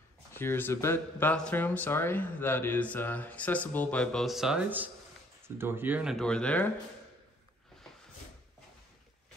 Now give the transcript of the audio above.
Here's a bathroom, sorry, that is accessible by both sides. It's a door here and a door there.